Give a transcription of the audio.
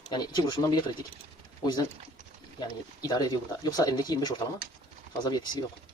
Yani iki vuruşundan biri kritik. O yüzden yani idare ediyor burada. Yoksa elindeki 25 ortalama fazla bir etkisi yok.